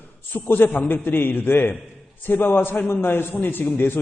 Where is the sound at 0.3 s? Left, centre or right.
Left.